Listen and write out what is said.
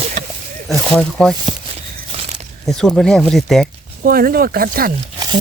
เออค่อยค่อย อย่าสูดมันแห้งมันสิแตก โอ้ยนั่นจะมากัดท่าน